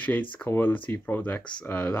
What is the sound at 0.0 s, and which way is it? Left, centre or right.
Speech, left.